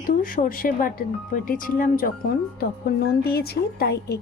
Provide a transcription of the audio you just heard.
তো সর্ষে বেটেছিলাম যখন, তখন নুন দিয়েছি, তাই।